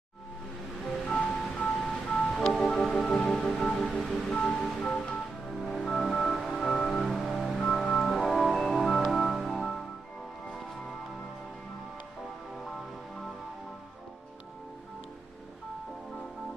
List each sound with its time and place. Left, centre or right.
1.0 s music: centre
2.4 s music: centre
5.5 s music: centre
7.3 s organ: centre